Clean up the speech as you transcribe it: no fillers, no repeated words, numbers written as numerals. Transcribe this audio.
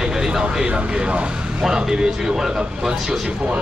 你若有买人客吼，我若卖袂出去，我就共管小心半。